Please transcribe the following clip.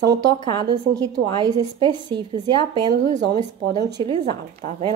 São tocadas em rituais específicos e apenas os homens podem utilizá-lo, tá vendo?